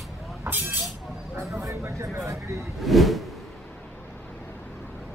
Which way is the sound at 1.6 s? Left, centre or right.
Right.